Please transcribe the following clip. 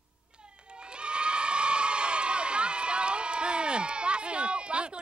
Roscoe! Roscoe! Roscoe.